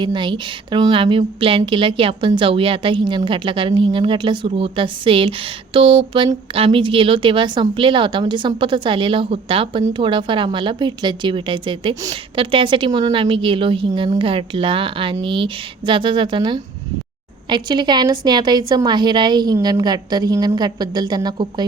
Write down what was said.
नाही. तर मग आम्ही प्लॅन केला की आपण जाऊया आता हिंगणघाटला, कारण हिंगणघाटला सुरू होता सेल तो. पण आम्ही गेलो तेव्हा संपलेला होता, म्हणजे संपतच आलेला होता, पण थोडाफार आम्हाला भेटलं जे भेटायचं आहे ते. तर त्यासाठी म्हणून आम्ही गेलो हिंगणघाटला. आणि जाता जाताना ॲक्च्युली काय ना, स्नेहाताईचं माहेर आहे हिंगणघाट, तर हिंगणघाटबद्दल त्यांना खूप काही.